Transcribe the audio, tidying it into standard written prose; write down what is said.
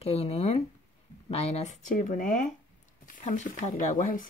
K는 마이너스 7분의 38이라고 할 수.